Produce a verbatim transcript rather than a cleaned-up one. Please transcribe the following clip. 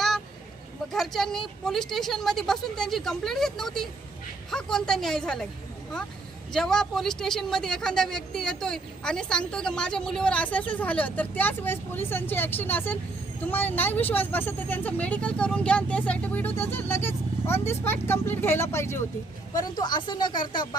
घरच्यांनी पोलीस स्टेशनमध्ये बसून त्यांची कंप्लेंट घेत नव्हती. हा कोणता न्याय झालाय? हा, जेव्हा पोलीस स्टेशनमध्ये एखादा व्यक्ती येतोय आणि सांगतोय की माझ्या मुलीवर असं असं झालं, तर त्याच वेळेस पोलिसांची ॲक्शन असेल. तुम्हाला नाही विश्वास बसत तर त्यांचं मेडिकल करून घ्या आणि ते सर्टिफिकेट त्याचं लगेच on the spot complete घ्यायला पाहिजे होती. परंतु असं न करता.